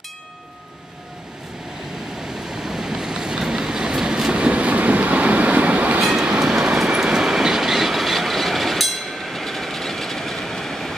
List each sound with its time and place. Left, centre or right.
2.5 s train: centre; by 5.9 s right
5.9 s train: centre